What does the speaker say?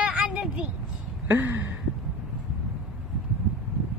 And the beach.